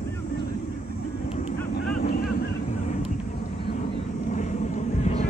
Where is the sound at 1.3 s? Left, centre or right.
Left.